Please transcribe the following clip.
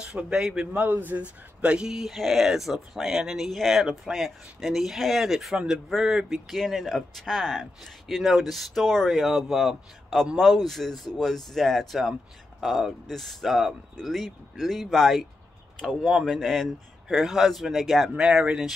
For baby Moses, but he has a plan, and he had a plan, and he had it from the very beginning of time. You know, the story of Moses was that this Levite, a woman, and her husband, they got married, and